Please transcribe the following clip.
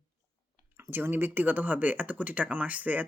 যে উনি ব্যক্তিগতভাবে এত কোটি টাকা মারছে,